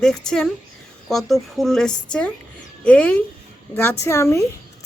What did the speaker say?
দেখছেন কত ফুল এসছে। এই গাছে আমি।